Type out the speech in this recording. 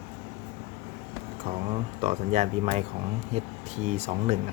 ของต่อสัญญาณ P ไมค์ของ HT21 นะ